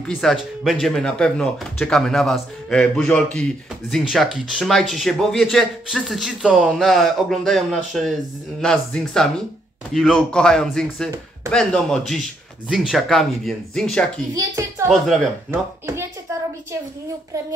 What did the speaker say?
Pisać, będziemy na pewno, czekamy na Was, buziolki, zinksiaki, trzymajcie się, bo wiecie, wszyscy ci, co oglądają nas z Zinksami i kochają Zinksy, będą od dziś zinksiakami, więc zinksiaki, pozdrawiam. No. I wiecie, co robicie w dniu premiery?